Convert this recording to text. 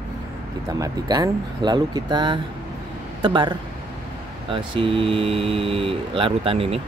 Kita matikan, lalu kita tebar si larutan ini.